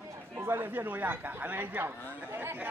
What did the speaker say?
Ogale fie no yaka, ana ɛgya o.